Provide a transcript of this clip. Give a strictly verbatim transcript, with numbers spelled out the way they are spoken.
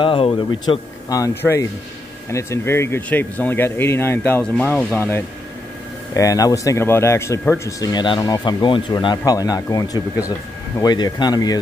Tahoe that we took on trade, and it's in very good shape. It's only got eighty-nine thousand miles on it, and I was thinking about actually purchasing it. I don't know if I'm going to or not. Probably not going to because of the way the economy is.